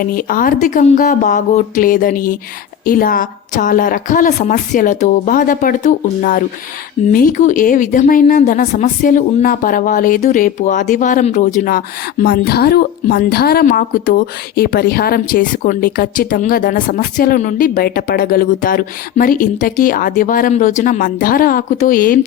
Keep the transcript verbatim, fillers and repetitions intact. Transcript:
ఆర్థికంగా బాగోట్లేదని ఇలా చాలా రకాల సమస్యలతో బాధపడుతూ ఉన్నారు. మీకు ఏ విధమైన ధన సమస్యలు ఉన్నా పర్వాలేదు, రేపు ఆదివారం రోజున మందారు మందారమాకుతో ఈ పరిహారం చేసుకోండి. ఖచ్చితంగా ధన సమస్యల నుండి బయటపడగలుగుతారు. మరి ఇంతకీ ఆదివారం రోజున మందార ఆకుతో ఏం